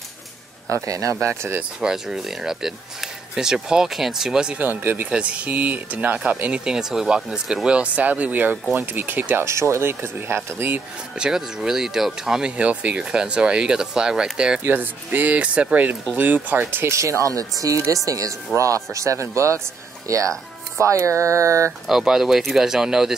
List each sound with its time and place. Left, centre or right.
0.7 s speech: right
1.3 s speech: right
1.6 s speech: centre
4.6 s speech: right
9.5 s speech: right
11.1 s speech: centre
14.6 s speech: right
17.2 s speech: right
21.8 s speech: centre